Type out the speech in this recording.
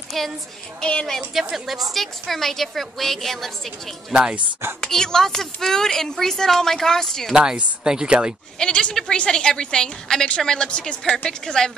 Pins and my different lipsticks for my different wig and lipstick changes. Nice. Eat lots of food and preset all my costumes. Nice. Thank you, Kelly. In addition to presetting everything, I make sure my lipstick is perfect because I have